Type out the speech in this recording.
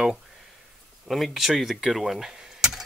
Let me show you the good one.